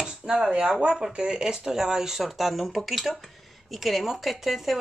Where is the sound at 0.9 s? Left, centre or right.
Centre.